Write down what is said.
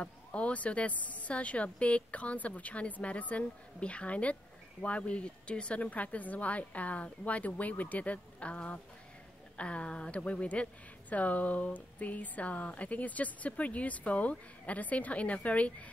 Also, there's such a big concept of Chinese medicine behind it, why we do certain practices, why the way we did it, the way we did. So these, I think it's just super useful at the same time in a very